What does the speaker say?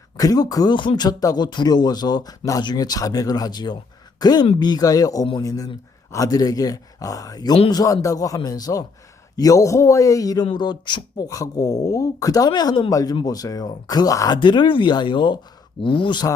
그리고 그 훔쳤다고 두려워서 나중에 자백을 하지요. 그 미가의 어머니는 아들에게 용서한다고 하면서 여호와의 이름으로 축복하고 그 다음에 하는 말 좀 보세요. 그 아들을 위하여.